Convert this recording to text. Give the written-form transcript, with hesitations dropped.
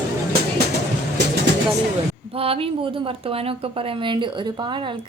ഭാവിയും ഭൂതും വർത്തമാനവും ഒക്കെ പറയാൻ വേണ്ടി ഒരുപാട് ആൾക്കാർ.